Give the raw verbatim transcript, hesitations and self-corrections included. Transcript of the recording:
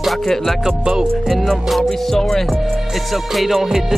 Rocket like a boat, and I'm already soaring. It's okay, don't hit the